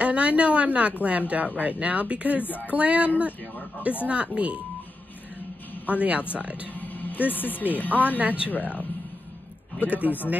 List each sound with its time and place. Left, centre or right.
0.0 s speech: right
2.4 s speech: left
2.7 s speech: right
5.9 s speech: right
6.7 s speech: left
8.2 s speech: right
8.5 s speech: left
9.8 s speech: right